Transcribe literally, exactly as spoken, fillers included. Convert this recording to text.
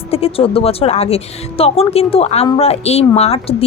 থেকে চোদ্দো বছর আগে। তখন কিন্তু আমরা এই মাঠ।